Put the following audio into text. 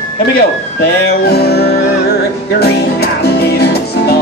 Here we go. There were green alligators.